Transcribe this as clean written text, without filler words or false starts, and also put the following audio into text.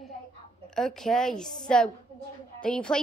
Okay, so you play.